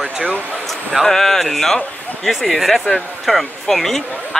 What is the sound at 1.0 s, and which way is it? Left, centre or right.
Speech, centre.